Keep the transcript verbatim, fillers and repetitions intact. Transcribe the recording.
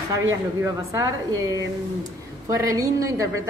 Sabías lo que iba a pasar. Eh, fue re lindo interpretar.